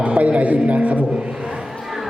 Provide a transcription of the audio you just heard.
ไปไหนอีกนะครับผม